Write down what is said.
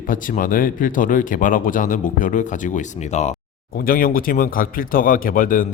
뒷받침하는 필터를 개발하고자 하는 목표를 가지고 있습니다. 공장연구팀은 각 필터가 개발되는